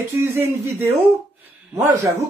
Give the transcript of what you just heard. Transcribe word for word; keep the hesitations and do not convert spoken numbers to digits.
Utiliser une vidéo, moi j'avoue.